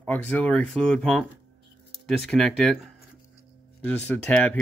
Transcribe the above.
Auxiliary fluid pump, disconnect it. There's just a tab here.